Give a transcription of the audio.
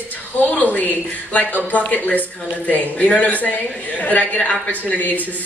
Totally like a bucket list kind of thing. You know what I'm saying? That I get an opportunity to